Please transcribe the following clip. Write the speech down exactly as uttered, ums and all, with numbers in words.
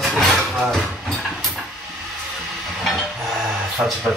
Faccio per.